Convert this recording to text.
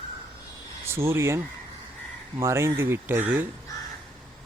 சூரியன் மறைந்துவிட்டது.